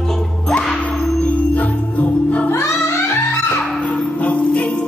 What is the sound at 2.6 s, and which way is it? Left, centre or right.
Music, left.